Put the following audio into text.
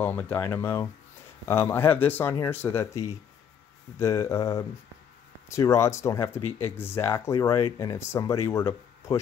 Dynamo. I have this on here so that the two rods don't have to be exactly right, and if somebody were to push